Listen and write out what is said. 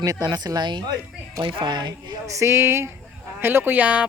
Net na sila eh. Wi-Fi. Si Hello, kuya.